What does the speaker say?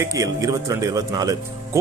எசேக்கியேல் 22:24.